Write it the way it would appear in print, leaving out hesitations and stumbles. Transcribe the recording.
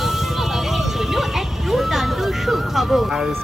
জন্য এক দুর্দান্ত সুখবর।